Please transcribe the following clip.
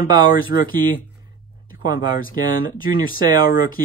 Bowers rookie. Da'Quan Bowers again. Junior Seau rookie.